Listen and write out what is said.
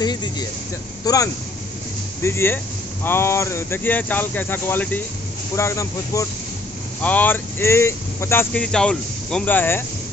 ही दीजिए, तुरंत दीजिए। और देखिए चावल कैसा क्वालिटी, पूरा एकदम फुटफुट। और ये 50 केजी चावल घूम रहा है।